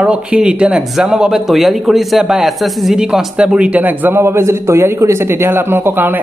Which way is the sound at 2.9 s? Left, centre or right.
Centre.